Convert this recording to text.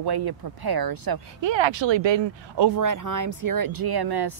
Way you prepare. So he had actually been over at Himes here at GMS.